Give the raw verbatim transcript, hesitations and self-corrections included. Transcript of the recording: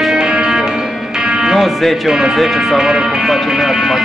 Nu zece, unu, zece sau mă rog cum facem noi acum.